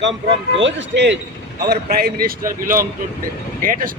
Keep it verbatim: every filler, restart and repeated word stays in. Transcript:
Come from those state, our Prime Minister belong to that.